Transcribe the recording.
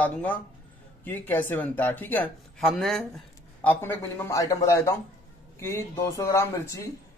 दूंगा कि कैसे बनता है, ठीक है। हमने आपको मैं एक मिनिमम आइटम बता देता हूँ कि 200 ग्राम मिर्ची।